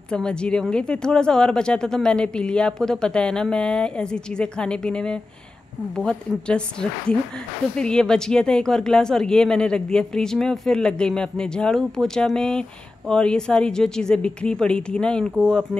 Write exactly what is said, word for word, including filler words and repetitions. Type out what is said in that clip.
समझ ही रहे होंगे। फिर थोड़ा सा और बचा था तो मैंने पी लिया। आपको तो पता है ना मैं ऐसी चीज़ें खाने पीने में बहुत इंटरेस्ट रखती हूँ। तो फिर ये बच गया था एक और ग्लास और ये मैंने रख दिया फ्रिज में। और फिर लग गई मैं अपने झाड़ू पोछा में और ये सारी जो चीज़ें बिखरी पड़ी थी ना इनको अपने।